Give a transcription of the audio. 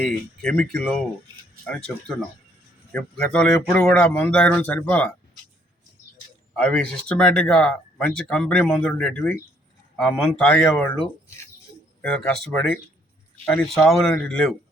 Chemical అని చెప్తున్నాం. గతంలో ఎప్పుడు కూడా మందు తాగిన వాళ్ళు చనిపోవాల. అవి సిస్టమేటిక్గా మంచి కంపెనీ మందులు ఉండేటివి. ఆ మందు తాగేవాళ్ళు ఏదో కష్టపడి, కానీ చావులు అనేటివి లేవు.